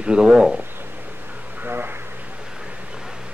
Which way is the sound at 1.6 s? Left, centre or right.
Right.